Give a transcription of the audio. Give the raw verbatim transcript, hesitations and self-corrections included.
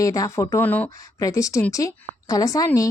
లేదా ఫోటోను ప్రతిష్ఠించి కలశాన్ని.